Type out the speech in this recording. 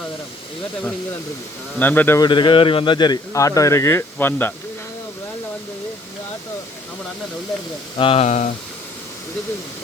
இவர்கிட்ட வீடு இங்கே தான் இருக்கு. நண்பர்கிட்ட வீடு இருக்கு, ஏறி வந்தா சரி. ஆட்டோ இருக்கு, வந்தா. இது நாங்கள் வேனில் வந்தது. இந்த ஆட்டோ நம்மளோட அண்ணன் உள்ள இருக்கு. ஆ. இதுக்கு.